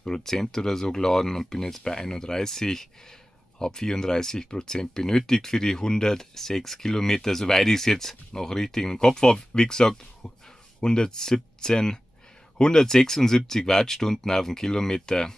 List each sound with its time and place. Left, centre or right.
0.0 s speech: centre